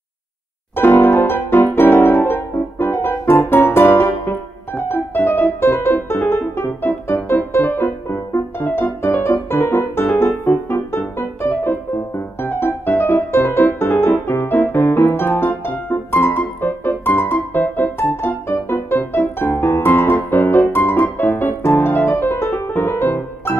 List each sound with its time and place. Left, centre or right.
0.7 s music: left